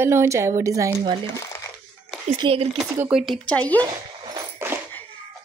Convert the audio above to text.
हो चाहे वो डिज़ाइन वाले हो। इसलिए अगर किसी को कोई टिप चाहिए।